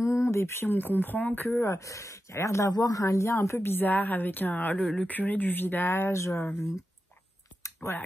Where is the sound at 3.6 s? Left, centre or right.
Left.